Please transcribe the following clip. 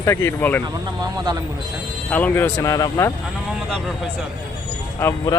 কি বলেন? আমার নাম মোহাম্মদ আলমগীর হোসেন। আলমগীর হোসেন। আর আপনার? আমার নাম মোহাম্মদ আবরার ফয়সাল। আবরার।